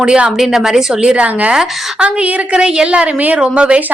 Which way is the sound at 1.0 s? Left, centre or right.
Right.